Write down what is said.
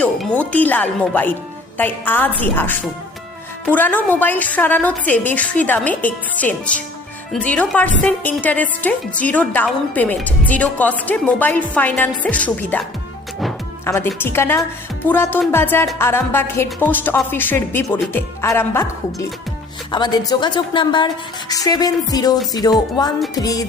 Motilal mobile. তাই আজই আসুন। পুরানো মোবাইল সারানোর চেয়ে বেশি দামে এক্সচেঞ্জ, 0% ইন্টারেস্টে, zero down payment, zero কস্টে mobile ফাইন্যান্সের সুবিধা। আমাদের ঠিকানা পুরাতন বাজার, আরামবাগ হেড পোস্ট অফিসের বিপরীতে, আরামবাগ, হুগলি। আমাদের যোগাযোগ নাম্বার 70013।